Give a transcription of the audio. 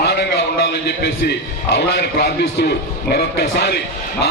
ఆనందంగా ఉండాలని చెప్పేసి అల్లాని ప్రార్థిస్తూ మరొక్కసారి.